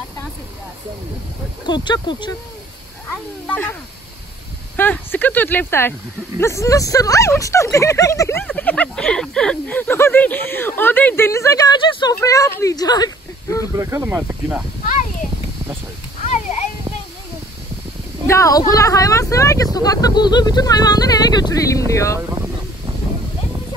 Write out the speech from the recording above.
Korkacak korkacak. Heh, sıkı tut Lefter. Nasıl? Ay uçtu denize. O değil, denize gelecek, sofraya atlayacak. Bunu bırakalım artık, günah. Hayır. Nasıl hayır? Hayır, evime. Ya o kadar hayvan sever ki sokakta bulduğu bütün hayvanları eve götürelim diyor. Hayvanım yok.